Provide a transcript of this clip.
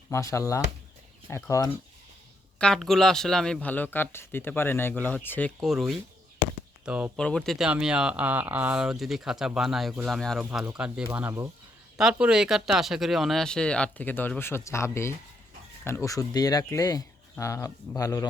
মাশাল্লাহ। এখন কাঠগুলো আসলে আমি ভালো কাঠ দিতে পারি না, এগুলো হচ্ছে করুই। তো পরবর্তীতে আমি আর যদি খাঁচা বানাই, এগুলো আমি আরও ভালো কাঠ দিয়ে বানাবো। তারপরে এই কাঠটা আশা করি অনায়াসে 8 থেকে 10 বছর যাবে, কারণ ওষুধ দিয়ে রাখলে ভালো।